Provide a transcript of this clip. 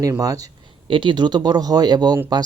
মাছ। এটি দ্রুত বড় হয় এবং 5।